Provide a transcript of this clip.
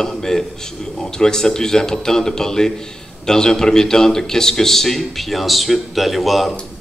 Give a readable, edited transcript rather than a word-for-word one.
Mais on trouvait que c'était plus important de parler dans un premier temps de qu'est-ce que c'est, puis ensuite d'aller voir.